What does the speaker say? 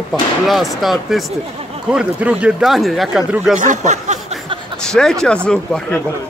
Dla statysty. Kurde, drugie danie, jaka druga zupa? Trzecia zupa chyba.